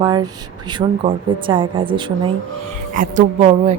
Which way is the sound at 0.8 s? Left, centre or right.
Right.